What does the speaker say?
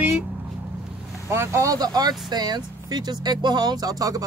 On all the art stands features Equihomes. I'll talk about